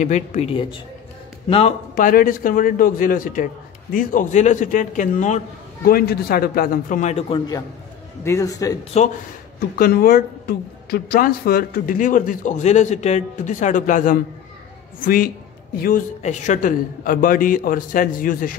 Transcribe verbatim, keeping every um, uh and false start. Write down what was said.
Inhibit P D H. Now pyruvate is converted into oxaloacetate. These oxaloacetate cannot go into the cytoplasm from mitochondria. These are, so to convert, to, to transfer, to deliver this oxaloacetate to the cytoplasm, we use a shuttle. Our body, our cells use a shuttle.